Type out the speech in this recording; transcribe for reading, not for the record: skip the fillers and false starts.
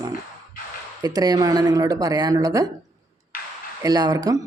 ഇത്രയുമാണ് നിങ്ങളോട് പറയാനുള്ളത്. എല്ലാവർക്കും.